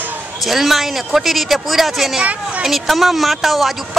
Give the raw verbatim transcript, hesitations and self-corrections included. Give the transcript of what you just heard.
જેલમાં એને ખોટી રીતે પૂર્યા છે ને એની તમામ માતાઓ આજ.